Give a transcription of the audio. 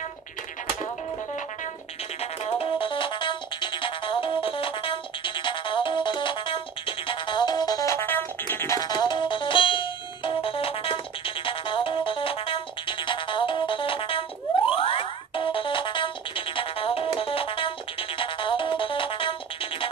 (no speech)